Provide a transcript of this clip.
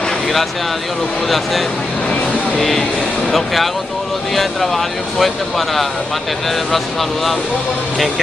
Y gracias a Dios lo pude hacer. Y lo que hago todos los días es trabajar bien fuerte para mantener el brazo saludable. ¿En qué